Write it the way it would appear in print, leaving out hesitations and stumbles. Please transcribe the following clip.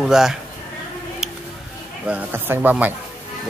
Ra và cắt xanh ba mảnh.